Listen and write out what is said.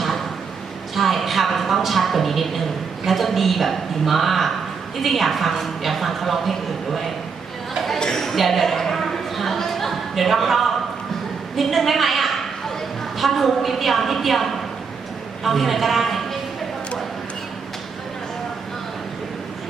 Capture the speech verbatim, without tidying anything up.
ใช่ค่ะมันจะต้องชัดกว่านี้นิดนึง แล้วจะดีแบบดีมาก ที่จริงอยากฟังอยากฟังเขาร้องเพลงอื่นด้วย เดี๋ยวเดี๋ยวเดี๋ยวฮะเดี๋ยวนอกรอบนิดนึงได้ไหมอ่ะท่อนฮุกนิดเดียวนิดเดียวร้องเพลงอะไรก็ได้